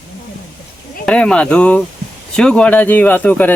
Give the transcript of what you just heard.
અરે માધુ, શું ગોડા જેવી વાતો કરે?